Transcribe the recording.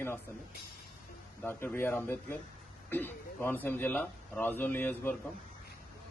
నమస్తే. Doctor BR Ambedkar Konaseema జిల్లా రాజోల్ నియోజకవర్గం.